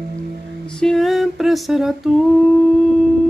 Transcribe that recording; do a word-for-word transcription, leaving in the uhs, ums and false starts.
Siempre será tú.